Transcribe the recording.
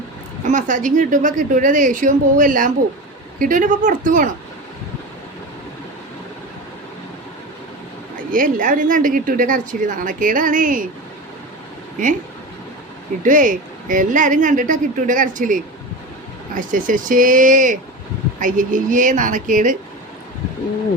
ആ മസാജിങ് കിട്ടുമ്പോൾ കിട്ടൂടെ ദേഷ്യവും പോവും, എല്ലാം പോവും. കിട്ടൂനിപ്പോൾ പുറത്ത് പോകണം. അയ്യേ, എല്ലാവരും കണ്ട് കിട്ടൂന്റെ കരച്ചില് നാണക്കേടാണേ. കിട്ടുവേ, എല്ലാവരും കണ്ടിട്ടാ കിട്ടൂന്റെ കരച്ചില്. അശ്ശേ, അയ്യയ്യേ, നാണക്കേട്.